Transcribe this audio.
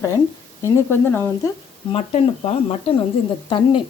Friend, இன்றைக்கி வந்து நான் வந்து மட்டன் வந்து இந்த தண்ணி.